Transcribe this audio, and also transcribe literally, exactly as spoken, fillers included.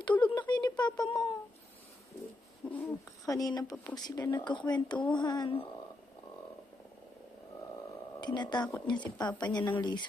Tulog na kayo ni Papa mo. Hmm, Kanina pa po sila nagkukwentuhan. Tinatakot niya si Papa niya ng liso.